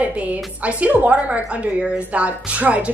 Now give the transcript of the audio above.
Babes. I see the watermark under yours that tried to